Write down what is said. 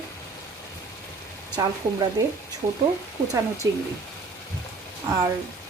চাল কুমড়া দিয়ে ছোটো কুচানো চিংড়ি। আর